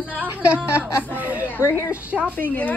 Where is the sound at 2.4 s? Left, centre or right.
Left.